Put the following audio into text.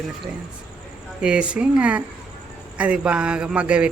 Friends. వేసి ఇంకా అది బాగా మగ్గ.